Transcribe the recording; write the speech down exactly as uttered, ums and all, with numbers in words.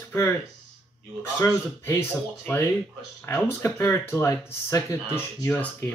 Compare it in terms of pace of play, I almost compare it to like the second edition U S game.